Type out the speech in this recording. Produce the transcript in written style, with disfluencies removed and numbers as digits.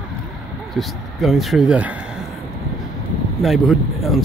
Just going through the neighbourhood on